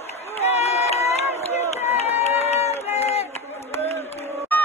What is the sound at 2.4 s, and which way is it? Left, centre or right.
Run, centre.